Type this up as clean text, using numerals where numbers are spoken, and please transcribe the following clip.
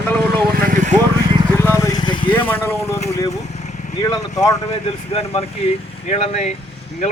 మండలంలో ఉన్నన్ని బోర్లు ఈ జిల్లాలో ఇంకా ఏ మండలంలోనూ లేవు. నీళ్ళను తోడటమే తెలుసు కానీ మనకి నీళ్ళని.